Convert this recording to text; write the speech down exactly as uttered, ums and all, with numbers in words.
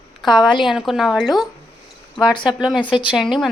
కావాలి అనుకున్న వాళ్ళు వాట్సాప్లో మెసేజ్ చేయండి. మన.